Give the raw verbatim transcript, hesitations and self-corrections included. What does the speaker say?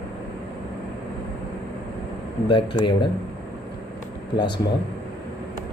பாக்டீரியாவோட plasma.